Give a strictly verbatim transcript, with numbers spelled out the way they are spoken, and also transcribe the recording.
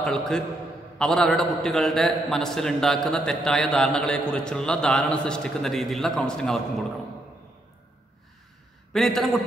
അവർ അവരുടെ കുട്ടികളുടെ മനസ്സിലുണ്ടാക്കുന്ന തെറ്റായ ധാരണകളെക്കുറിച്ചുള്ള ധാരണ സൃഷ്ടിക്കുന്ന രീതിയിലുള്ള കൗൺസിലിംഗ് അവർക്കും കൊടുക്കണം. പിന്നെ ഇത്തരം.